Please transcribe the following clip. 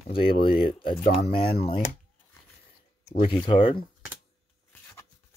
I was able to get a Don Manley rookie card.